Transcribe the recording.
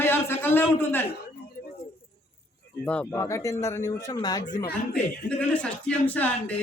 56 సెకండ్లే ఉంటుంది అది. 1.5 నిమిషం మాక్సిమం. అంతే. ఎందుకంటే షష్ఠ్యంశ అంటే.